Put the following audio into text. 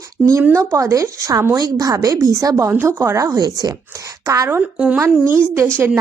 নিম্ন পদের সাময়িকভাবে ভিসা বন্ধ করা হয়েছে, কারণ ওমান নিজ দেশের।